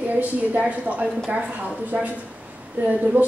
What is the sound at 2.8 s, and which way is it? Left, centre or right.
Speech, right.